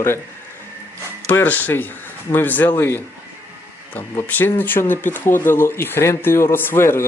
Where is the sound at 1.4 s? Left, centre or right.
Left.